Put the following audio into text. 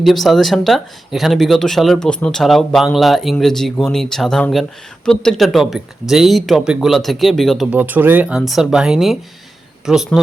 PDF সাজেশনটা। এখানে বিগত সালের প্রশ্ন ছাড়াও বাংলা, ইংরেজি, গণিত, সাধারণ জ্ঞান প্রত্যেকটা টপিক, যেই টপিকগুলো থেকে বিগত বছরে আনসার বাহিনী প্রশ্ন।